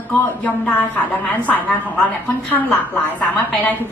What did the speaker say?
ก็ย่อมได้ค่ะ ดังนั้นสายงานของเราเนี่ยค่อนข้างหลากหลาย สามารถไปได้ทุก